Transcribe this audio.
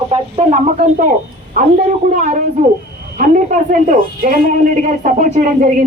పెద్ద నమ్మకంతో అందరూ కూడా ఆ రోజు 100% జగన్మోహన్ రెడ్డి గారికి సపోర్ట్ చేయడం జరిగింది.